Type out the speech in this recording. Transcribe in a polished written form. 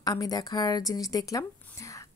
আমি দেখার জিনিস দেখলাম।